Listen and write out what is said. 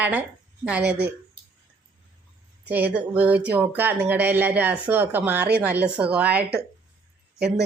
ആണ് ഞാനിത് ചെയ്ത് ഉപയോഗിച്ച് നോക്കുക. നിങ്ങളുടെ എല്ലാവരും അസുഖമൊക്കെ മാറി നല്ല സുഖമായിട്ട് എന്ന്.